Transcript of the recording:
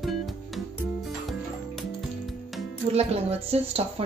உருளைக்கிழங்கு வச்சு ஸ்டஃப்.